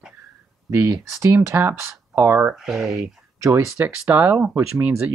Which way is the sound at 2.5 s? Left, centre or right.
Centre.